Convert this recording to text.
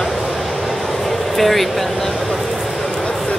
Fairy panda.